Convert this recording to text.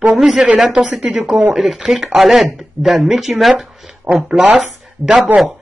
Pour mesurer l'intensité du courant électrique à l'aide d'un multimètre, on place d'abord.